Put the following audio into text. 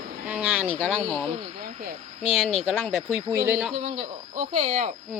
งานี่กำลังหอม ช่วงนี้กำลังแซ่บ แม่นนี่กำลังแบบพุยๆ เลยเนาะ คือมันก็โอเคแล้ว